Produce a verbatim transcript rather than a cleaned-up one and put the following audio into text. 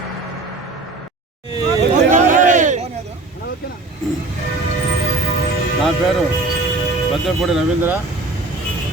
నా పేరు బద్దెపూడి రవీంద్ర.